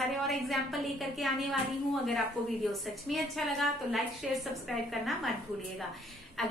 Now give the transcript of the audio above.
और एग्जाम्पल लेकर के आने वाली हूँ। अगर आपको वीडियो सच में अच्छा लगा तो like, share, subscribe करना मत भूलिएगा।